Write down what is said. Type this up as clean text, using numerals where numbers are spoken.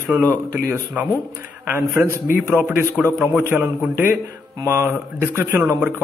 లో తెలియజేస్తున్నాము. And friends, me properties కూడా ప్రమోట్ చేయాలనుకుంటే మా డిస్క్రిప్షన్లో నంబర్కి.